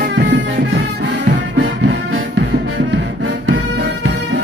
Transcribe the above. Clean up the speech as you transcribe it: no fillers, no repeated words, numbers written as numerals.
(no speech)